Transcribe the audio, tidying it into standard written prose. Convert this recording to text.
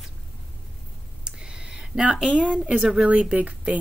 Now, Anne is a really big fan.